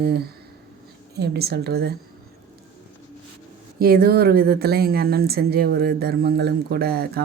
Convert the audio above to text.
எப்படி சொல்கிறது, ஏதோ ஒரு விதத்தில் எங்கள் அண்ணன் செஞ்ச ஒரு தர்மங்களும் கூட.